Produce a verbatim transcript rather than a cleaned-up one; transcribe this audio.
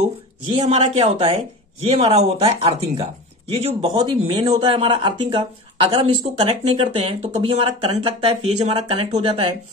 तो ये हमारा क्या होता है, ये हमारा होता है अर्थिंग का। ये जो बहुत ही मेन होता है हमारा अर्थिंग का। अगर हम इसको कनेक्ट नहीं करते हैं तो कभी हमारा करंट लगता है, फेज हमारा कनेक्ट हो जाता है।